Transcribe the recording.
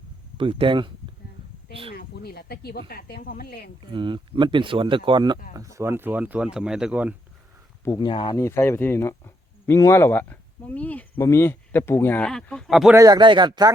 เพิ่งแต่ง จ้ะแต่งหน้าฝนนี่แหละตะกี้บ่กล้าแต่งเพราะมันแรงเกิน มันเป็นสวนแตะกอนเนาะสวนสมัยแตะกอนปลูกหญ้านี่ใส่ไปที่นี่เนาะมีงัวเหรอวะ บ่มี บ่มีแต่ปลูกหญ้า หญ้าก็ อ่ะผู้ใดอยากได้ก็สั่ง